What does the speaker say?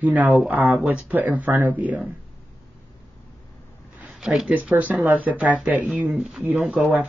you know, what's put in front of you. Like, this person loves the fact that you don't go after